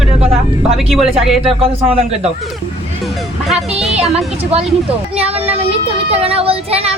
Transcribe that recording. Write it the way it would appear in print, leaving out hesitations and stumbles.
এটার কথা ভাবি কি বলেছে, আগে এটার কথা সমাধান করে দাও। ভাবি আমাকে কিছু বলেনি তো। আপনি আমার নামে মিথ্যা মিথ্যা কেন বলছেন?